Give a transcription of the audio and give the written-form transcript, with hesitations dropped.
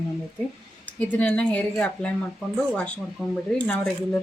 ಬಂದೈತಿ. ಇದನ್ನ ಹೇರಿಗೆ ಅಪ್ಲೈ ಮಾಡಿಕೊಂಡು ವಾಶ್ ಮಾಡ್ಕೊಂಡ್ಬಿಡ್ರಿ. ನಾವು ರೆಗ್ಯುಲರ್.